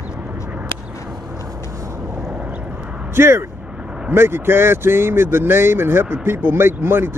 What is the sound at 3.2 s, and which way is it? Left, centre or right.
Speech, right.